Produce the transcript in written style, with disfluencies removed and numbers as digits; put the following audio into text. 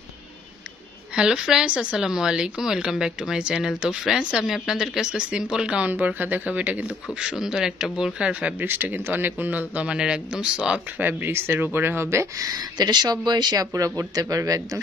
Hello friends, আসসালামু আলাইকুম, welcome back to my channel. তো ফ্রেন্ডস, আমি আপনাদের কাছে সিম্পল গাউন বোরখা দেখাবো। এটা কিন্তু খুব সুন্দর একটা বোরখার ফ্যাব্রিক্সটা কিন্তু অনেক উন্নত মানের, একদম সফট ফ্যাব্রিক্সের উপরে হবে। তো এটা সব বয়সী আপুরা পরতে পারবে, একদম।